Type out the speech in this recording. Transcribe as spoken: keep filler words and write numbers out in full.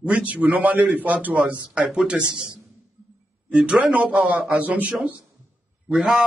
which we normally refer to as hypothesis. In drawing up our assumptions, we have